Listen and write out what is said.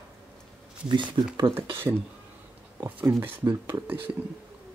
Visible protection of invisible protection.